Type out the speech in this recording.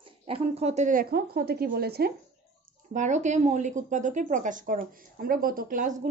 এখন খতে দেখো, খতে কি বলেছে, 12কে মৌলিক উৎপাদকে প্রকাশ করো। আমরা গত ক্লাসগুলো।